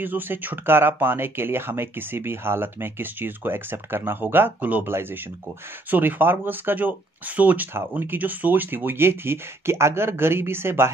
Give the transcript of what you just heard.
चीज़ों से छुटकारा पाने के लिए हमें किसी भी हालत में किस चीज़ को एक्सेप्ट करना होगा? ग्लोबलाइजेशन को। सो रिफॉर्मर्स का जो सोच था, उनकी जो सोच थी वो ये थी कि अगर गरीबी से बाहर।